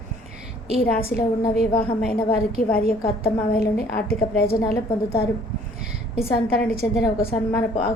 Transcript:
ఈ రాశిలో ఉన్న వివాహమైన వారికి వారి యొక్క అత్తమామల నుండి ఆర్థిక ప్రయోజనాలు పొందుతారు. మీ సంతానానికి చెందిన ఒక సన్మానపు.